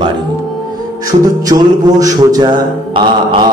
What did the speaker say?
বাড়ি। শুধু চলবো সোজা আ আ।